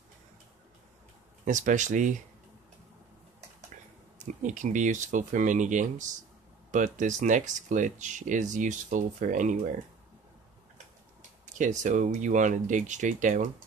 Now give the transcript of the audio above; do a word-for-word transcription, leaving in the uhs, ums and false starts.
Especially, it can be useful for mini games, but this next glitch is useful for anywhere. Okay, so you wanna dig straight down.